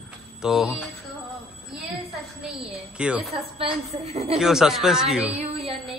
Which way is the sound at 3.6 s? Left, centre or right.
Centre.